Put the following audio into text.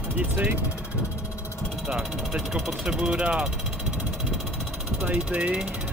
Díci. Tak, a teďko potřebuju dát tady ty.